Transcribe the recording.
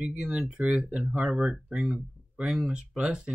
Speaking the truth and hard work brings blessings.